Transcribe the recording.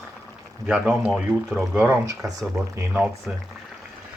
Wiadomo, jutro gorączka sobotniej nocy.